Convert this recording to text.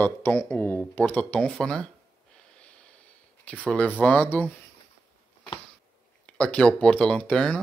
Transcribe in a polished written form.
O porta-tonfa, né? Que foi levado. Aqui é o porta-lanterna.